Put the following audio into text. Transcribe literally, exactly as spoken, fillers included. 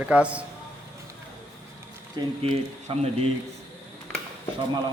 কাজ। Chain kit, সামনে disk, সব মাল।